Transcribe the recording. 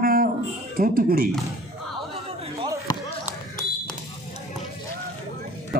Thoothukudi.